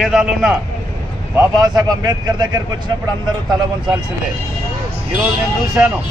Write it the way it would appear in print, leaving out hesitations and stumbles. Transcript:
భేదాలున్నా బాబాసాహెబ్ అంబేద్కర్ దగ్గరకు వచ్చినప్పుడు అందరూ తల వంచాల్సిందే. ఈరోజు నేను చూశాను.